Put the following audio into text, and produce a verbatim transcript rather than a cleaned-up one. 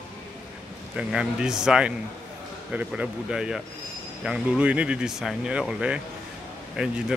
Dengan desain daripada budaya yang dulu ini didesainnya oleh engineer.